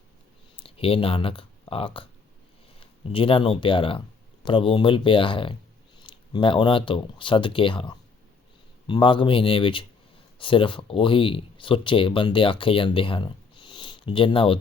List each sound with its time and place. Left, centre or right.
0.5 s speech: centre